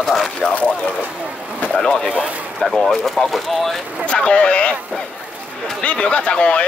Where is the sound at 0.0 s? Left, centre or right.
Centre.